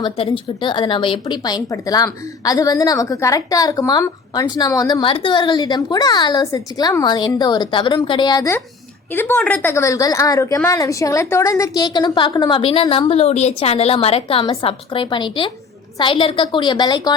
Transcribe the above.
நம்ம தெரிஞ்சுக்கிட்டு அதை நம்ம எப்படி பயன்படுத்தலாம், அது வந்து நமக்கு கரெக்டாக இருக்குமாம். ஒன்ஸ் நம்ம வந்து மருத்துவர்களிடம் கூட ஆலோசிச்சுக்கலாம், எந்த ஒரு தவறும் கிடையாது. இது போன்ற தகவல்கள், ஆரோக்கியமான விஷயங்களை தொடர்ந்து கேட்கணும் பார்க்கணும் அப்படின்னா நம்மளுடைய சேனலை மறக்காமல் சப்ஸ்கிரைப் பண்ணிவிட்டு சைடில் இருக்கக்கூடிய பெல் ஐக்கான்.